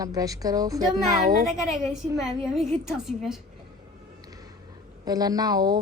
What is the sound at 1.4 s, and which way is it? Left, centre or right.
A woman's voice, centre.